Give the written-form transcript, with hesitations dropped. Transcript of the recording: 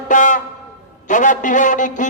জবাব দিবে উনি কি।